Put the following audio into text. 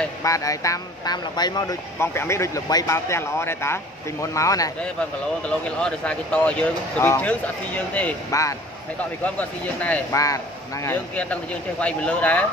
បាទហើយតាមល្បីមកដូចបងពាក់មីដូចល្បីបាល់ទះល្អដែរតាពីមុនមកណា ទេបងគីឡូគេល្អដោយសារគេតយើងទៅវិញជើងស្អត់ស៊ីយើងទេ បាទ ហើយដកពីក្រុមក៏ស៊ីយើងដែរ បាទហ្នឹងហើយ យើងគេដឹងថាយើងចេះវាយពីលើដែរ។